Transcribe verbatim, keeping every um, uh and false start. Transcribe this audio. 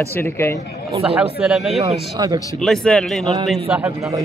هادشي اللي كاين، الصحة والسلامة هي كلشي. هذاك الشيء. الله يسهل علينا ورضين صاحبنا.